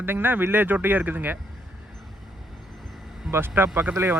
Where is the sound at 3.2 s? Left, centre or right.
Centre.